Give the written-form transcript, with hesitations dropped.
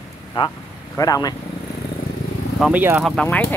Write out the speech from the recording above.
Đó, khởi động này. Còn bây giờ hoạt động máy.